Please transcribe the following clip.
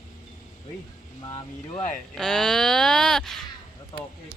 เฮ้ยมันมามีด้วย เออ แล้วตกอีก